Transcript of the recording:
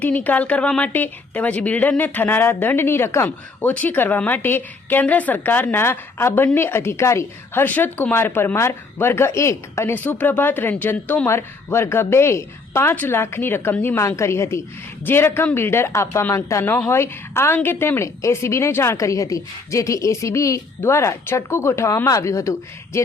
નિકાલ કરવા માટે તેમજ બિલ્ડરને થનારા દંડની રકમ ઓછી કરવા માટે કેન્દ્ર સરકારના આ બંને અધિકારી હર્ષદ કુમાર પરમાર વર્ગ 1 અને સુપ્રભાત રંજન તોમર વર્ગ 2એ 5 લાખની રકમની માંગ કરી હતી, જે રકમ બિલ્ડર આપવા માંગતા ન હોય. આ અંગે તેમણે એસીબીને જાણ કરી હતી, જેથી એસીબી દ્વારા છટકું ગોઠવવામાં આવ્યું હતું, જે